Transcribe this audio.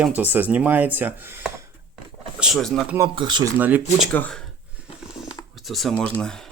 То все знімається. Щось на кнопках, щось на ліпучках. Ось це все можна.